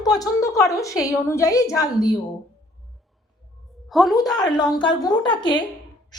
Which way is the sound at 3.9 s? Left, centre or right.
Centre.